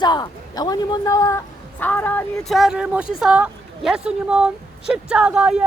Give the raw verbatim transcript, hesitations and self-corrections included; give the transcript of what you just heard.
자, 영원히 못 나와. 사람이 죄를 못 씻어. 예수님은 십자가에.